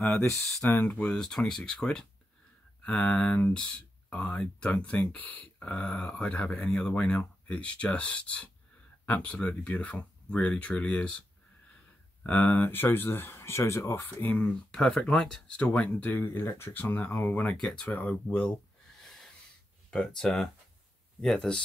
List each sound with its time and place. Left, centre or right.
0.8 s speech: centre
14.4 s speech: centre; by 16.8 s left
16.8 s speech: left
17.6 s speech: centre
17.9 s speech: centre
19.0 s snort: centre
20.2 s speech: centre